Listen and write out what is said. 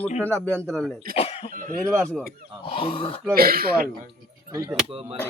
ముట్టండి, అభ్యంతరం లేదు. శ్రీనివాస్ గౌడ్, మీరు దృష్టిలో పెట్టుకోవాలి అంతే. మళ్ళీ.